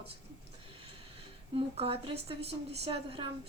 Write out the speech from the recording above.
Мука 380 грам,